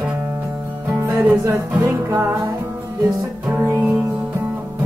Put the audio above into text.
That is, I think I disagree.